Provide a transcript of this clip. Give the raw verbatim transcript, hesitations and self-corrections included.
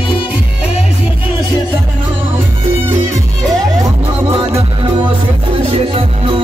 એ શેતા શેતરનો, એ પાદરનો, શેતા શેતરનો.